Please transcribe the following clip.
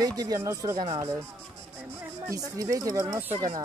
Iscrivetevi al nostro canale. Iscrivetevi al nostro canale.